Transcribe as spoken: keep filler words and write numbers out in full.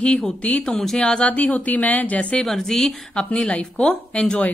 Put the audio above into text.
ही होती तो मुझे आजादी होती, मैं जैसे मर्जी अपनी लाइफ को एंजॉय।